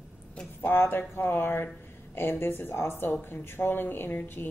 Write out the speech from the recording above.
The Father card, and this is also controlling energy.